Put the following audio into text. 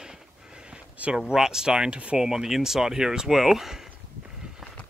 Sort of rut starting to form on the inside here as well.